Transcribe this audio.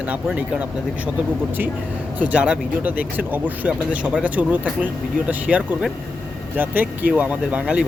না পড়েন, এই কারণে আপনাদেরকে সতর্ক করছি। সো যারা ভিডিওটা দেখছেন অবশ্যই আপনাদের সবার কাছে অনুরোধ থাকলে ভিডিওটা শেয়ার করবেন, যাতে কেউ আমাদের বাঙালি।